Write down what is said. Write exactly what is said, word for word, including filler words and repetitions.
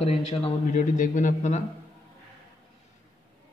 ইনশাআল্লাহ আমার ভিডিওটি দেখবেন আপনারা।